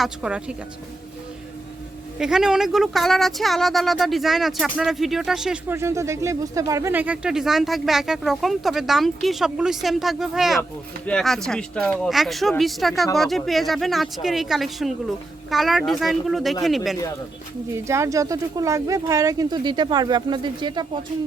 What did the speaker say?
কাজ করা, ঠিক আছে। এখানে অনেকগুলো কালার আছে, আলাদা আলাদা ডিজাইন আছে। আপনারা ভিডিওটা শেষ পর্যন্ত দেখলে বুঝতে পারবেন। এক একটা ডিজাইন থাকবে এক এক রকম, তবে দাম কি সবগুলোই সেম থাকবে ভাইয়া? আপু, শুধু 120 টাকা গজ। 120 টাকা গজে পেয়ে যাবেন আজকের এই কালেকশনগুলো। কালার ডিজাইনগুলো দেখে নেবেন। জি, যার যতটুকু লাগবে ভাইয়ারা কিন্তু দিতে পারবে, আপনাদের যেটা পছন্দ।